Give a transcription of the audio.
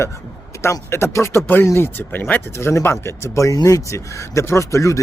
Там це просто больниці, понимаете? Це вже не банки, це больниці, де просто люди.